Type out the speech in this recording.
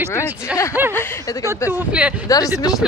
Это как туфли. Даже смешно.